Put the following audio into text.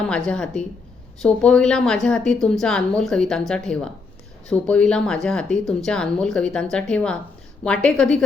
माझ्या हाती, सोपविला माझ्या हाती तुमचा अनमोल कवितांचा ठेवा. सोपविला माझ्या हाती तुमच्या अनमोल कवितांचा ठेवा. वाटे कधी.